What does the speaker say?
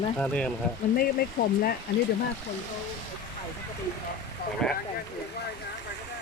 เริ่มฮะ มันไม่คมแล้ว อันนี้เดี๋ยวมากคนเขาไปเขาก็ไป เห็นไหม แต่งสวน